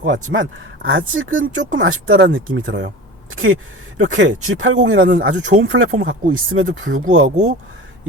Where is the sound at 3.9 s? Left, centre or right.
Right.